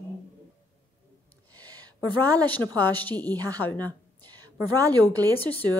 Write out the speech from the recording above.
Ba bhreá leis na páistí Oíche Shamhna. Ba bhreá leo gléasadh suas.